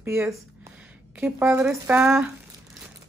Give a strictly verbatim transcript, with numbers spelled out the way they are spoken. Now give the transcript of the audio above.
Pies. Qué padre está.